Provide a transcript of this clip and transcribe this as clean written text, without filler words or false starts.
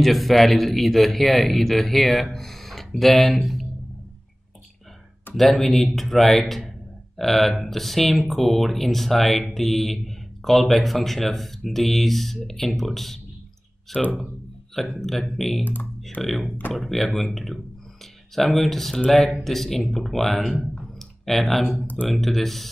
Of values either here, either here, then we need to write the same code inside the callback function of these inputs. So let me show you what we are going to do. So I'm going to select this input one, and I'm going to this.